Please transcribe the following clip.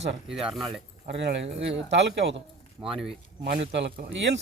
Sir? ಇದು ಅರ್ನಳ್ಳಿ. ಅರಣ್ಯ ತಾಲೂಕು ಯಾವುದು? ಮಾನ್ವಿ. ಮಾನ್ವಿ ತಾಲೂಕು. ಏನು?